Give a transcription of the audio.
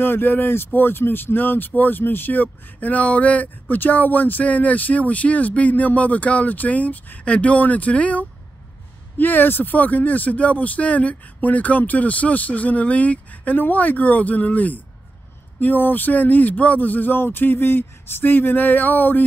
That ain't sportsmanship, non-sportsmanship and all that. But y'all wasn't saying that shit when she was beating them other college teams and doing it to them. Yeah, it's a double standard when it comes to the sisters in the league and the white girls in the league. You know what I'm saying? These brothers is on TV, Stephen A., all these.